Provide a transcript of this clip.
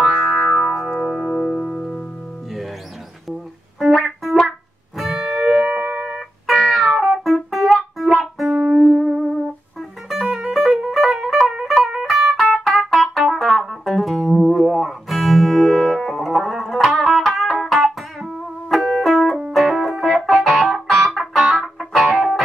Yeah.